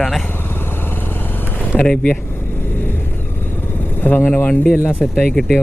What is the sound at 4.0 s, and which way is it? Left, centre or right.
Speech, left.